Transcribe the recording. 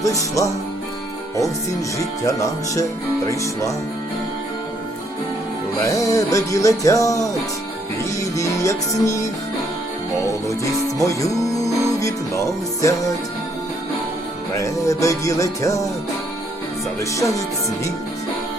Дійшла, осінь життя наше прийшла. Лебеді летять, білі, як сніг, молодість мою відносять. Лебеді летять, залишають слід.